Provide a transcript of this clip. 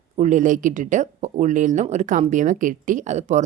ഉള്ളിലേക്കിട്ടിട്ട് ഉള്ളിൽ നിന്നും ഒരു കമ്പിയുമ കെട്ടി അത്.